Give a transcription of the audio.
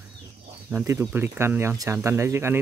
Nanti tuh belikan yang jantan aja kan.